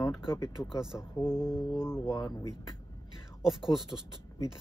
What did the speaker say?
Nordkapp, it took us a whole 1 week. Of course, with